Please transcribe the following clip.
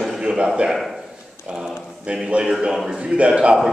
To do about that. Maybe later go and review that topic.